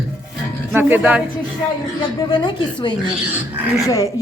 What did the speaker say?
Чому я Накидай. Вичищаю, якби великі свині вже.